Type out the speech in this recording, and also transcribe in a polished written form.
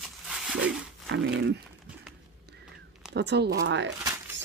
Like, I mean, that's a lot.